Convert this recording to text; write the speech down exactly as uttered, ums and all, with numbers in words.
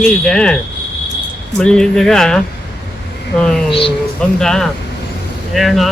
ಇದೆ ಮನೇಲಿದ್ದಾಗ ಬಂದ ಏಣ.